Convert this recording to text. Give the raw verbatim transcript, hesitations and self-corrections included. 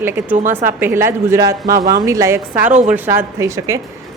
એટલે કે ચોમાસા પહેલાં જ ગુજરાતમાં વાવણી લાયક સારો વરસાદ થઈ શકે.